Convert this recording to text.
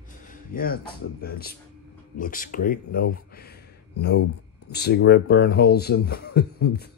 Yeah, the bed looks great. No cigarette burn holes in.